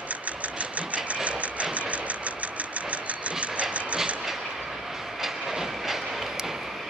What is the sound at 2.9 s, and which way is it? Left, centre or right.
Vehicle, right.